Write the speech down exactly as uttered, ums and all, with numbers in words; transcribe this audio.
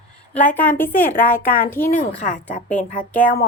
รายการพิเศษรายการที่หนึ่งค่ะ จะเป็นพระแก้วม